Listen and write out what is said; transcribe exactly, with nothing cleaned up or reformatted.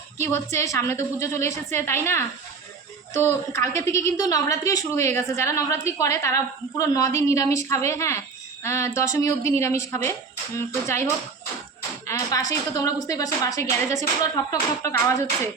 কি হচ্ছে। সামনে তো পুজো চলে এসেছে, তাই না? তো কালকে থেকে কিন্তু নবরাত্রিও শুরু হয়ে গেছে। যারা নবরাত্রি করে তারা পুরো নদিন নিরামিষ খাবে, হ্যাঁ, দশমী অবধি নিরামিষ খাবে। তো যাই হোক, পাশেই তো তোমরা বুঝতেই পারছো, পাশে গ্যারেজ আছে, পুরো ঠক ঠক ঠক ঠক আওয়াজ হচ্ছে।